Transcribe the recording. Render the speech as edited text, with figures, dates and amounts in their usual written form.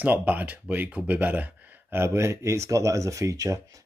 It's not bad, but it could be better. But it's got that as a feature.